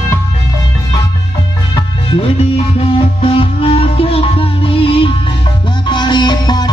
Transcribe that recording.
Kini kau telah kembali, kembali.